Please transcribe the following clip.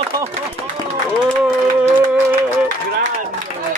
Grande!